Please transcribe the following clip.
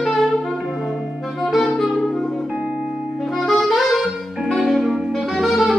(no speech)